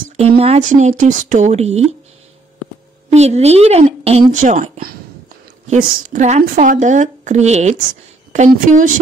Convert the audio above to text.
Imaginative story we read and enjoy. His grandfather creates confusion.